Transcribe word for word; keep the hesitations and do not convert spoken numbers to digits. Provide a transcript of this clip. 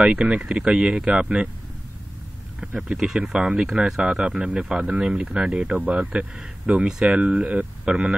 Apply करने का तरीका ये है कि आपने एप्लीकेशन फॉर्म लिखना है, साथ आपने अपने फादर नेम लिखना है, date of birth, domicile, permanent।